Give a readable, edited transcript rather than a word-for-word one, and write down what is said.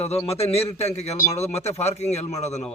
ಮತ್ತೆ ನೀರಿನ ಟ್ಯಾಂಕಿಗೆ ಎಲ್ಲಿ ಮಾಡೋದು, ಮತ್ತೆ ಪಾರ್ಕಿಂಗ್ ಎಲ್ಲಿ ಮಾಡೋದು ನಾವು?